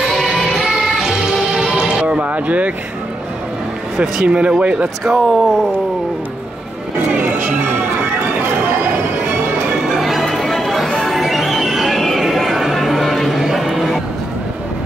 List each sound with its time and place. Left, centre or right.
0.1 s music: centre
1.3 s music: centre
2.0 s a sound: right
4.0 s speech: right
5.0 s speech: centre
9.9 s music: centre
11.0 s neigh: centre
13.4 s a sound: centre